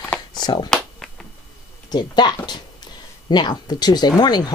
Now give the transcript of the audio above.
So, did that. Now, the Tuesday morning